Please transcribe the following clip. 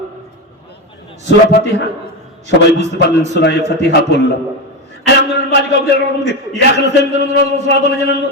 সূরা ফাতিহা সবাই বুঝতে পারলেন, সূরা ফাতিহা পড়লাম। আলহামদুলিল্লাহ।